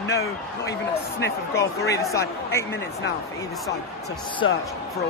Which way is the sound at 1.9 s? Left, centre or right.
Centre.